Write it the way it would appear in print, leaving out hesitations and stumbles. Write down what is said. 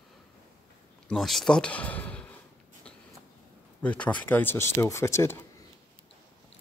Nice thud. Rear trafficator still fitted.